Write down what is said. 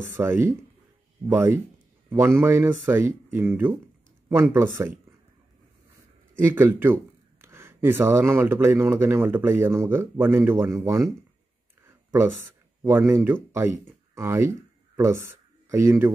I by 1 minus I into 1 plus I equal to, ഈ സാധാരണ multiply ചെയ്യുന്ന കണക്ക് തന്നെ മൾട്ടിപ്ലൈ ചെയ്യാം നമുക്ക്. 1 into 1 1 plus 1 into I I plus I into.